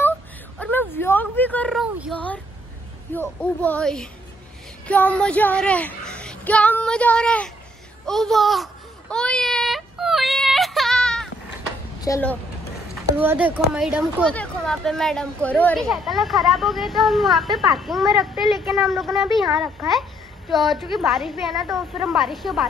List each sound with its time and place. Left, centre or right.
0.6 s a child's voice: centre
9.1 s yodeling: centre
12.0 s speech: centre
13.2 s a child's voice: centre